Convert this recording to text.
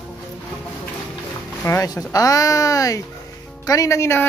Ah, isa. Ay! Kaninang hinahanap.